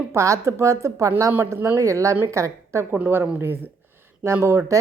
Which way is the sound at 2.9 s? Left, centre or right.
Right.